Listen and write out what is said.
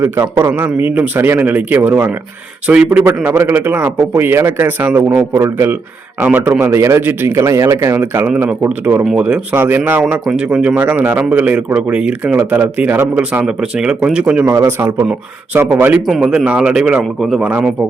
அப்புறம் தான் மீண்டும் சரியான நிலைக்கே வருவாங்க. ஸோ இப்படிப்பட்ட நபர்களுக்கெல்லாம் அப்பப்போ ஏலக்காய் சார்ந்த உணவுப் பொருட்கள் மற்றும் அந்த எனர்ஜி ட்ரிங்கெல்லாம் ஏலக்காய் வந்து கலந்து நம்ம கொடுத்துட்டு வரும்போது, ஸோ அது என்ன ஆகும்னா கொஞ்சம் கொஞ்சமாக அந்த நரம்புகளில் இருக்கக்கூடிய இறுக்கங்களை தளர்த்தி நரம்புகள் சார்ந்த பிரச்சனைகளை கொஞ்சம் கொஞ்சமாக தான் சால்வ் பண்ணும். ஸோ அப்போ வலிப்பும் வந்து நாளடைவில் அவங்களுக்கு வந்து வராமல் போகும்.